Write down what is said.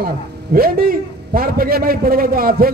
Wendy, तार पगे माई पडगो तो आछो।